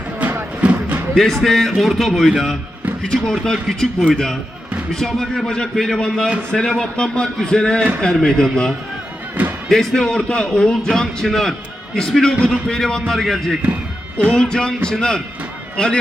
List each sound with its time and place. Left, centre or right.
0.2 s music: right
1.1 s a man's voice: centre
4.9 s a man's voice: centre